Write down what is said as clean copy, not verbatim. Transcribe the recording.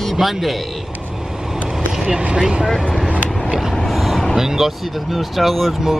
Monday. You have a brain fart? Yeah. We can go see the new Star Wars movie.